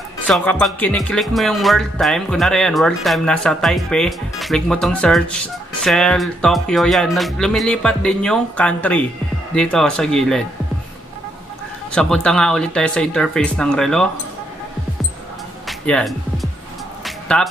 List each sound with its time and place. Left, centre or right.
0.3 s speech: centre
11.9 s speech: centre
15.6 s music: centre